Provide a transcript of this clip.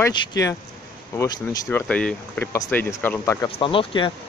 Трамвайчики. Вышли на четвертой, предпоследней, скажем так, остановке.